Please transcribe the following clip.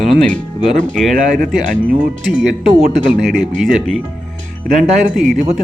വെറും 7,508 വോട്ടുകൾ നേടിയ BJP 2024